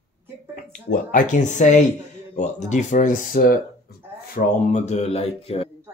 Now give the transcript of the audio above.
Well, I can say, well, the difference from the like.